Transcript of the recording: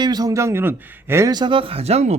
성장률은 L사가 가장 높.